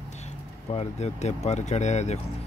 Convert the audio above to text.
پر دے اتے پر چڑھیا ہے، دیکھو۔